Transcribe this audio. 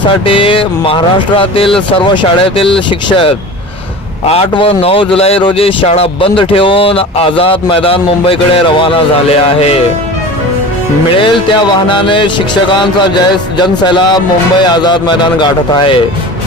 साठी महाराष्ट्रातील सर्व शाळेतील शिक्षक 8 व 9 जुलै रोजी शाळा बंद ठेवून आझाद मैदान मुंबईकडे रवाना झाले आहे. मिळेल त्या वाहनाने शिक्षकांचा जनसैलाब मुंबई आझाद मैदान गाठत आहे.